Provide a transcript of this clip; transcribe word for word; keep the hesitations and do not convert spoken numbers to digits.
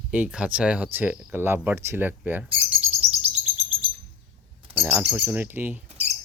এই খাঁচায় হচ্ছে একটা লাভবার্ড ছিল এক পেয়ার, মানে আনফর্চুনেটলি।